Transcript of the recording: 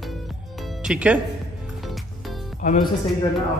ठीक है, हमें उसे सही करना।